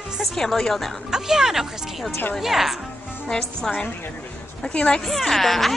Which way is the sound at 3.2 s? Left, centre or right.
Centre.